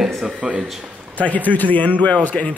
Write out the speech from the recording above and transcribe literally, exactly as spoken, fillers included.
Bits of footage. Take it through to the end where I was getting into.